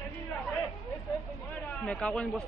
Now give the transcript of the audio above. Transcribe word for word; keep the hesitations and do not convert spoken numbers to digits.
Me cago en vuestra.